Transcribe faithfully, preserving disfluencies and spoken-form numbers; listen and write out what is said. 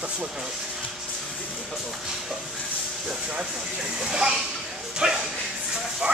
The flip out. Uh-oh. The tripod.